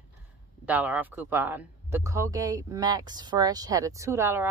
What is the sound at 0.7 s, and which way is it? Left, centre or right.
Speech, centre.